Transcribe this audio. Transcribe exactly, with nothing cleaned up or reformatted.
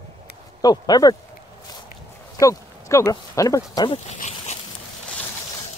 Go, Thunderbird. Let's go. Let's go, girl. Thunderbird, Thunderbird.